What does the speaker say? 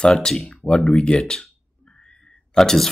30. What do we get? That is